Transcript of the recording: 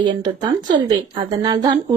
என்று தான் சொல்வேன். அதனால்தான்.